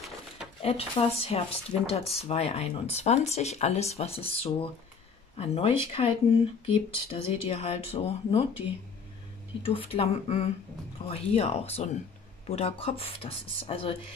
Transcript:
Etwas Herbst, Winter 2021. Alles, was es so an Neuigkeiten gibt. Da seht ihr halt so, ne, die Duftlampen. Oh, hier auch so ein Buddha-Kopf. Das ist also,